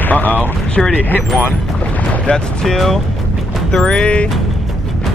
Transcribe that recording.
Uh-oh, she already hit one. That's 2, 3.